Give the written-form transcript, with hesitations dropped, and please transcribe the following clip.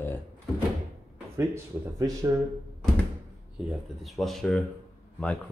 Fridge with a freezer. Here you have the dishwasher, microwave.